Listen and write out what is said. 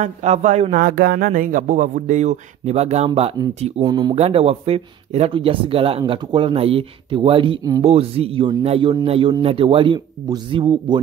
avaayo n'agaana, naye nga bo bavuddeyo ne bagamba nti ono muganda waffe era tujja sigala nga tukola naye, tewali mboozi yonna yonna yonna, tewali buzibu.